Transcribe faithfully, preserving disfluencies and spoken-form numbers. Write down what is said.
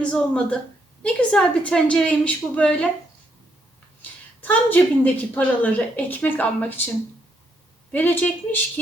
Olmadı. Ne güzel bir tencereymiş bu böyle. Tam cebindeki paraları ekmek almak için verecekmiş ki.